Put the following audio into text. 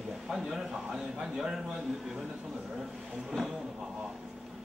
反正你要是啥呢？反正你要是说你比如说那松子仁重复利用的话啊。